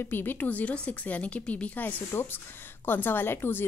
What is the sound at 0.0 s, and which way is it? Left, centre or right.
Speech, left.